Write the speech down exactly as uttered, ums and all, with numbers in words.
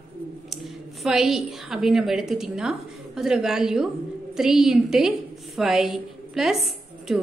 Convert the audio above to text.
Five அப்படின்னு நம்ம எடுத்துக்கிட்டிங்கன்னா அதோட value three into five plus.